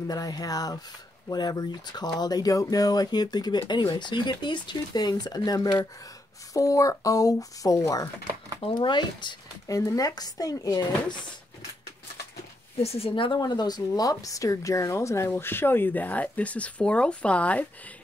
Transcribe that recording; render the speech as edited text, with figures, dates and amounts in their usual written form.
That I have, whatever it's called. I don't know. I can't think of it. Anyway, so you get these two things, number 404. All right. And the next thing is, this is another one of those lobster journals, and I will show you that. This is 405.